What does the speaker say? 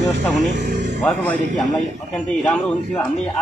व्यवस्था हुने भएको भएदेखि हामीलाई अत्यन्तै राम्रो हुन्थ्यो। हामीले।